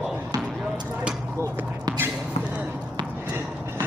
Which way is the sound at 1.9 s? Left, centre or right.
Right.